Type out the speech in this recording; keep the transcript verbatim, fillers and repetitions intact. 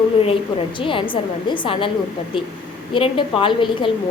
நூலிழை புரட்சி. ஆன்சர் வந்து சணல் உற்பத்தி. இரண்டு பால்வெளிகள்.